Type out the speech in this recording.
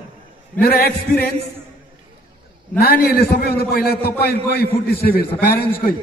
मेरो एक्सपिरियन्स, नानीहरूले सबैभन्दा पहिला तपाईँहरूकै फुट स्टेप हेर्छ, प्यारेन्ट्सकै।